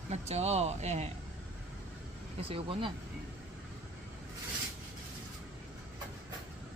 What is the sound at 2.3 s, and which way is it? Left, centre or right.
Speech, right.